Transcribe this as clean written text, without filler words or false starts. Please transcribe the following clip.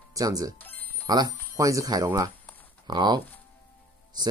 这样子，好了，换一只凯龙啦。好。